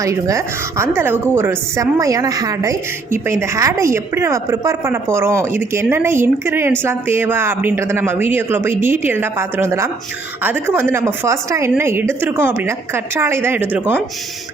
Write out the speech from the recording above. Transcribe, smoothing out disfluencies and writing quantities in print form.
மாறிடுங்க. அந்த அளவுக்கு ஒரு செம்மையான ஹேர் டை. இப்போ இந்த ஹேர் டை எப்படி நம்ம ப்ரிப்பேர் பண்ண போகிறோம், இதுக்கு என்னென்ன இன்க்ரீடியன்ஸ்லாம் தேவை அப்படின்றத நம்ம வீடியோக்குள்ளே போய் டீட்டெயில்டாக பார்த்துட்டு வந்துடலாம். அதுக்கு வந்து நம்ம ஃபர்ஸ்ட்டாக என்ன எடுத்திருக்கோம் அப்படின்னா கற்றாழை தான் எடுத்திருக்கோம்.